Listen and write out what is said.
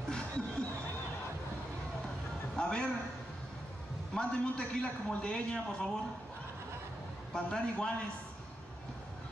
A ver, mándenme un tequila como el de ella, por favor. Para andar iguales.